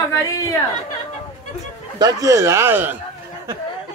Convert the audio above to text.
Mascarilla. Está quedada.